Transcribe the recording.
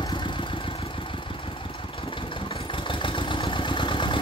(no speech)